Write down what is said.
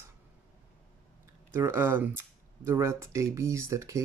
The red ABs that came.